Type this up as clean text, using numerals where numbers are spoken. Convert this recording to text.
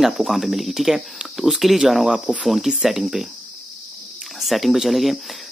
आपको कहाँ पे मिलेगी, ठीक है। तो उसके लिए जाना होगा आपको फ़ोन की सेटिंग पे। सेटिंग पे चले गए।